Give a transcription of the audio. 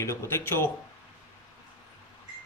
Lực của Tektro.